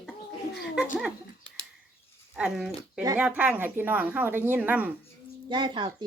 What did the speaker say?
อันเป็นแนวทางให้พี่น้องเฮาได้ยินนำ ยายเฒ่าตี